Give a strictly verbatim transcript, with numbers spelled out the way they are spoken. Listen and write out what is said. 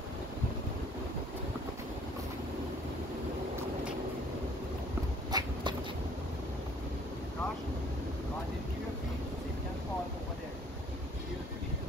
Josh, God didn't give you feet so you can fall over there. He will finish the